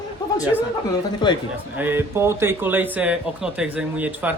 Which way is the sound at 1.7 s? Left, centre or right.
Centre.